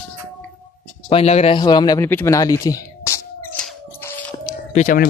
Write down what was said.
पानी लग रहा है। और हमने अपनी पिच बना ली थी, पिच हमने।